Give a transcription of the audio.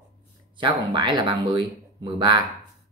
6 cộng 7 là bằng 10, 13.